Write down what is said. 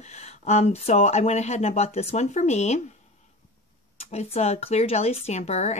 So I went ahead and I bought this one for me. It's a clear jelly stamper.